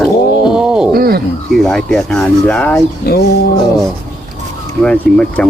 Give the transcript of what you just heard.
โอ้ ซื้อหลาย 85 นี่หลาย โอ้ เออ ว่าสิมาจำ